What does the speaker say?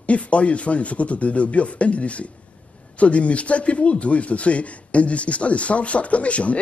If oil is found in Sokoto, there will be of NDDC. So the mistake people do is to say NDDC is not a South-South Commission.